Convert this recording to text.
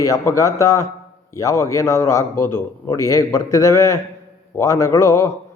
ಅಪಘಾತ ಯಾವಾಗ ಏನಾದರೂ ಆಗ್ಬೋದು. ನೋಡಿ ಹೇಗೆ ಬರ್ತಿದ್ದಾವೆ ವಾಹನಗಳು.